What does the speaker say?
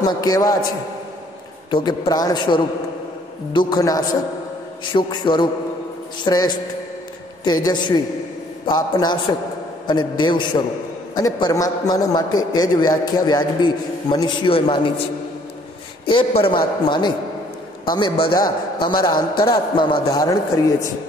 કેવા છે? તો કે પ્રાણ સ્વરૂપ, દુઃખનાશક, સુખ સ્વરૂપ, શ્રેષ્ઠ, તેજસ્વી, પાપનાશક અને દેવ સ્વરૂપ. અને પરમાત્માના માટે એ જ વ્યાખ્યા વ્યાજબી મનીષીઓએ માની છે. એ પરમાત્માને અમે બધા અમારા અંતરાત્મામાં ધારણ કરીએ છીએ.